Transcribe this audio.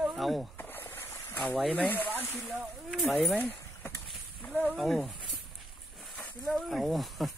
เอาไหวไหม ไหวไหม เอา เอา